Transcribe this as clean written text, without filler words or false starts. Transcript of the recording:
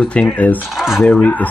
Everything is very.